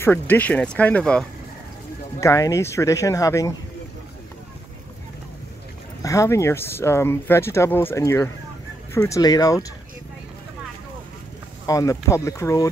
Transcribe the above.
Tradition. It's kind of a Guyanese tradition, having your vegetables and your fruits laid out on the public road.